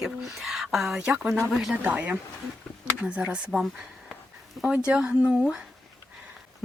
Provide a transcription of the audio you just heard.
Як вона виглядає? Зараз вам одягну.